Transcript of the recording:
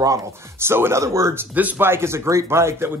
Throttle. So in other words, this bike is a great bike that would